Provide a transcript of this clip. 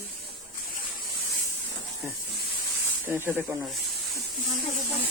হ্যাঁ, ট্রেনের সাথে কর্নারে।